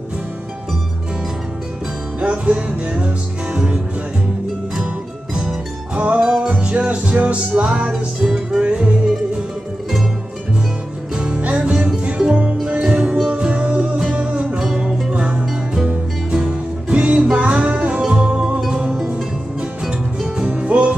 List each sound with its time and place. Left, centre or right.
2.1 s music: right
5.9 s music: right
7.9 s music: centre
11.1 s music: right
19.9 s music: centre